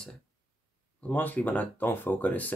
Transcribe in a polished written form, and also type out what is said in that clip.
Mostly when I don't feel good, it's